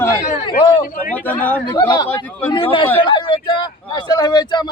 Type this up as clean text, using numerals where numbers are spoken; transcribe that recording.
हो. समजलं ना? मी गप आहे तिथपर्यंत गप आहे. तुम्ही नॅशनल हायवेच्या.